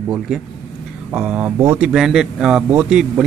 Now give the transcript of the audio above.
बोल के। बहुत ही ब्रांडेड, बहुत ही बढ़िया।